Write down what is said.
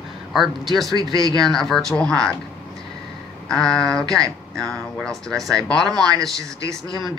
or Dear Sweet Vegan a virtual hug. Okay, what else did I say? Bottom line is she's a decent human